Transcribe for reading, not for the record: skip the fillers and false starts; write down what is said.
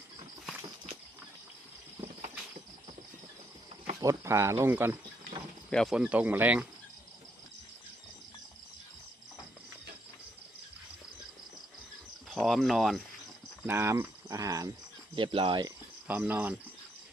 ປົດຜ້າລົງກ່ອນ ເພື່ອຝົນຕົກມື້ແລງ. พร้อมนอน น้ำ อาหาร เรียบร้อย พร้อมนอน.